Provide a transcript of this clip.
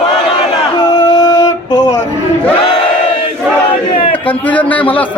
Confusion नाही मला.